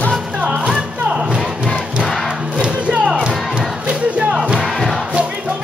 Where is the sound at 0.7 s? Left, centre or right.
Centre.